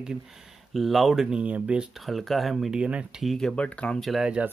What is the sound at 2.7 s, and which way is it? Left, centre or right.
Speech, centre.